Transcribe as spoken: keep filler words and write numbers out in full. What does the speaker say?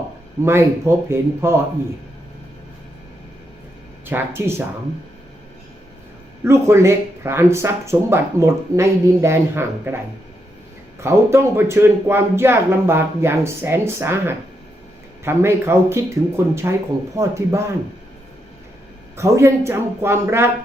ไม่พบเห็นพ่ออีก ฉากที่สาม ลูกคนเล็กผลาญทรัพย์สมบัติหมดในดินแดนห่างไกล เขาต้องเผชิญความยากลำบากอย่างแสนสาหัส ทำให้เขาคิดถึงคนใช้ของพ่อที่บ้าน เขายังจำความรัก